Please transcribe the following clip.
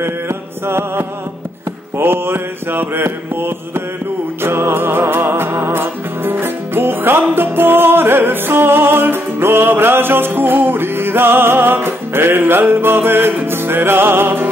Esperanza, por ella habremos de luchar. Pujando por el sol, no habrá ya oscuridad, el alba vencerá.